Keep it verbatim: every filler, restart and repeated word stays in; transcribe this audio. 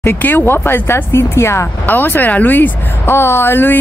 Qué guapa está Cintia. Ah, vamos a ver a Luis. Oh, Luis.